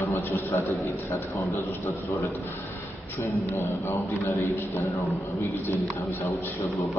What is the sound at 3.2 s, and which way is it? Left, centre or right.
A man's voice, left.